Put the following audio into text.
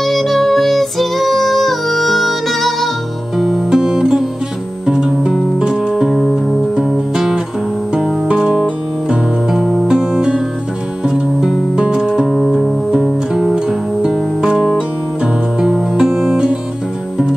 Is you now.